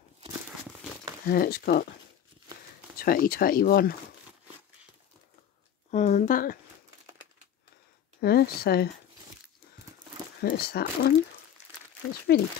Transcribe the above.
And it's got 2021 on the back. Yeah, so that's that one. It's really